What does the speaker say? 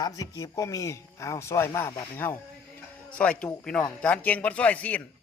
30 กีบก็มี เอาซอยมาบัดนี้เฮา ซอยจุพี่น้อง จานเก่งเพิ่นซอยซี้น